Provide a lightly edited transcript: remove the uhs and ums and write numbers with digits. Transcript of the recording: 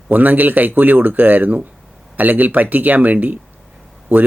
ഒന്നെങ്കിൽ കൈക്കൂലി കൊടുക്കുകയായിരുന്നു, അല്ലെങ്കിൽ പറ്റിക്കാൻ വേണ്ടി ഒരു